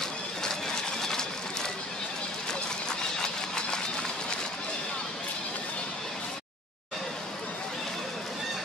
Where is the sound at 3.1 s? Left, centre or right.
Centre.